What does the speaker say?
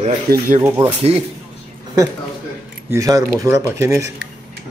Vea quién llegó por aquí. ¿Y esa hermosura para quién es?